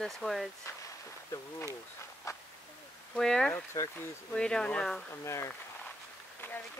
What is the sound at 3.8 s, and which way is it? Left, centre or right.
Speech, left.